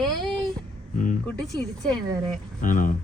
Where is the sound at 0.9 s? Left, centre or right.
Left.